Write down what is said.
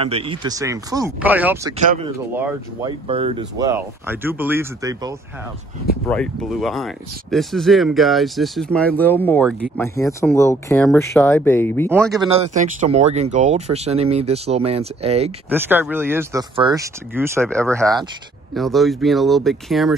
They eat the same food. Probably helps that Kevin is a large white bird as well. I do believe that they both have bright blue eyes. This is him, guys. This is my little Morgie, my handsome little camera shy baby. I want to give another thanks to Morgan Gold for sending me this little man's egg. This guy really is the first goose I've ever hatched. And although he's being a little bit camera